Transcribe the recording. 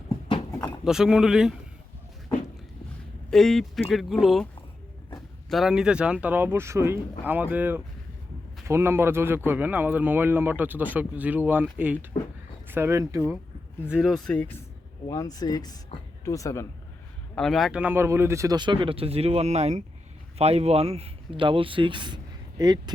দর্শক মণ্ডলী, এই পিকেটগুলো যারা নিতে চান তারা অবশ্যই আমাদের ফোন নাম্বারে যোগাযোগ করবেন। আমাদের মোবাইল নাম্বারটা হচ্ছে দর্শক 01872061627। আর আমি আরেকটা নাম্বার বলে দিচ্ছি দর্শক, এটা হচ্ছে 019516683।